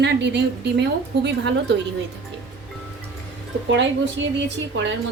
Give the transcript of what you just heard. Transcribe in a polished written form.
ডিমেও খুবই ভালো তৈরি হয়ে থাকে। তো কড়াই বসিয়ে দিয়েছি, কড়াইয়ের মধ্যে।